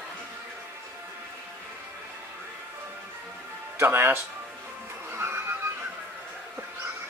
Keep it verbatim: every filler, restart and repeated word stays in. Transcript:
Dumbass.